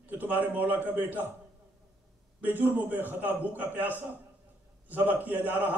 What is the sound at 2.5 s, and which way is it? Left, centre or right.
A man's voice, right.